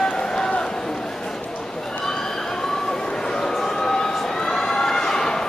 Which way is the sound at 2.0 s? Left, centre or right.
Centre.